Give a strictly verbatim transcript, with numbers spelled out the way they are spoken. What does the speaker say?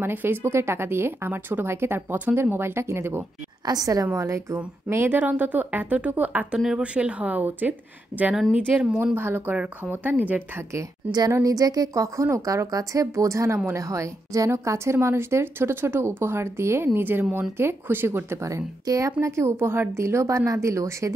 মানে ফেসবুকের টাকা দিয়ে আমার ছোট ভাইকে তার পছন্দের মোবাইলটা কিনে দেবো। আসসালামু আলাইকুম। মেয়েদের অন্তত এতটুকু আত্মনির্ভরশীল হওয়া উচিত যেন নিজের মন ভালো করার ক্ষমতা নিজের থাকে, যেন নিজেকে কখনো কারো কাছে বোঝা না মনে হয়, যেন কাছের মানুষদের ছোট ছোট উপহার দিয়ে নিজের মনকে খুশি করতে পারেন। কে আপনাকে উপহার দিল বা না দিল সেদিকে।